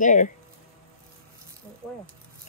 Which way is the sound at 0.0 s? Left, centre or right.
Left.